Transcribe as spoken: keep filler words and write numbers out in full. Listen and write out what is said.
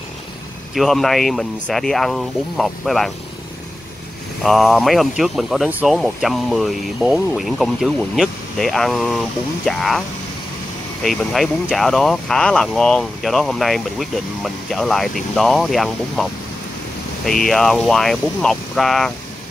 Trưa hôm nay mình sẽ đi ăn bún mọc mấy bạn. À, mấy hôm trước mình có đến số một trăm mười bốn Nguyễn Công Trứ, quận Nhất để ăn bún chả. Thì mình thấy bún chả đó khá là ngon, do đó hôm nay mình quyết định mình trở lại tiệm đó đi ăn bún mọc. Thì à, ngoài bún mọc ra.